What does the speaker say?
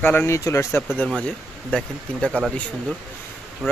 Colour নিয়ে চলে আসছে আপনাদের মাঝে। দেখেন তিনটা কালারই সুন্দর। আমরা।